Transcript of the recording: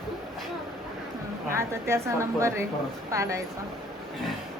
आता त्याचा नंबर आहे पाडायचा.